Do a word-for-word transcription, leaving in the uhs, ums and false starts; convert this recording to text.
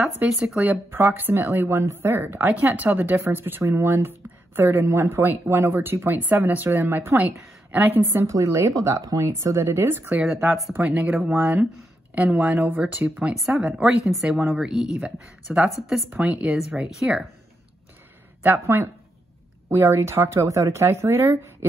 That's basically approximately one third. I can't tell the difference between one third and one point one over two point seven necessarily on my point, and I can simply label that point so that it is clear that that's the point negative one and one over two point seven, or you can say one over e even. So that's what this point is right here. That point we already talked about without a calculator.